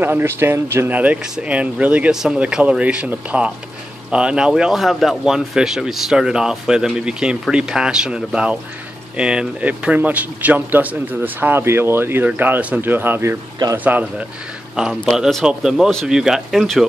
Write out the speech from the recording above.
Understand genetics and really get some of the coloration to pop. Now we all have that one fish that we started off with and we became pretty passionate about, and it pretty much jumped us into this hobby. Well, it either got us into a hobby or got us out of it. But let's hope that most of you got into it.